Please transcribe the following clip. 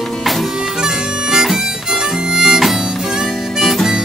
(no speech)